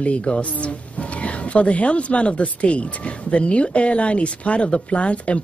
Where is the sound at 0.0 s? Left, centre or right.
Left.